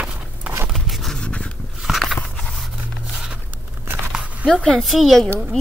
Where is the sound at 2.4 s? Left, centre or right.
Centre.